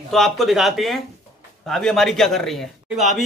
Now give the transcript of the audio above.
तो आपको दिखाते हैं भाभी हमारी क्या कर रही है। भाभी।